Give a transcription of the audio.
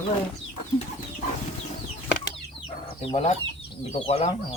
Ito balat, bito ko lang.